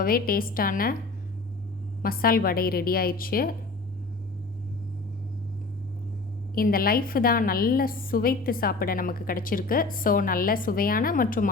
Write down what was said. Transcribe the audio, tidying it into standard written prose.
ரொம்பவே டேஸ்டான மசால் வடை ரெடி ஆயிடுச்சு. இந்த லைஃப் தான் நல்ல சுவைத்து சாப்பிட நமக்கு கிடச்சிருக்கு. ஸோ நல்ல சுவையான மற்றும்